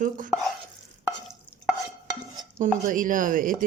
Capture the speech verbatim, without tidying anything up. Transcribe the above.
Bunu da ilave edelim.